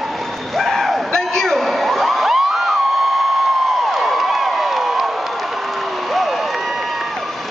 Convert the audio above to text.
Thank you.